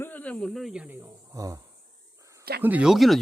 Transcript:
못 내리잖아요. 근데 여기는.